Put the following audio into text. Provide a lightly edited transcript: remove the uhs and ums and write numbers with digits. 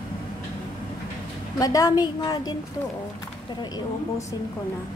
Madami nga din to, oh. Pero iubusin ko na.